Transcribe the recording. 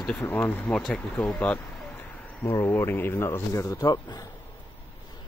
A different one, more technical, but more rewarding, even though it doesn't go to the top.